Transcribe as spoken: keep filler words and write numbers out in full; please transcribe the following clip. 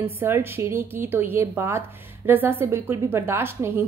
Insult शीरी की, तो ये बात रज़ा से बिल्कुल भी बर्दाश्त नहीं।